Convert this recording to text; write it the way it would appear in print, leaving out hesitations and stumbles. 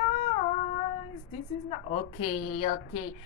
Nice. This is not okay, okay.